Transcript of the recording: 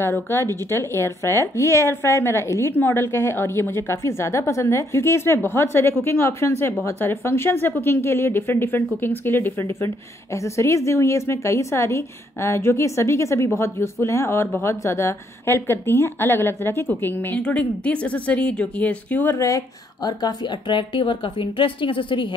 का digital air fryer. ये air fryer मेरा एलीट मॉडल का है और ये मुझे काफ़ी ज़्यादा पसंद है क्योंकि इसमें बहुत सारे कुकिंग ऑप्शंस है, बहुत सारे फंक्शंस है कुकिंग के लिए, different different cookings के लिए different different accessories दी हुई है इसमें कई सारी, जो कि सभी के सभी बहुत यूजफुल हैं और बहुत ज़्यादा हेल्प करती हैं अलग अलग तरह की कुकिंग में, including this accessory जो कि है स्क्यूअर रैक और काफ़ी अट्रैक्टिव और काफ़ी इंटरेस्टिंग एसेसरी है।